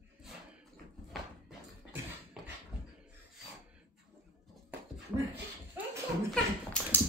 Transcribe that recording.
Come here. Come here.